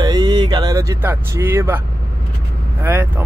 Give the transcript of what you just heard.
Aí, galera de Itatiba. É, tão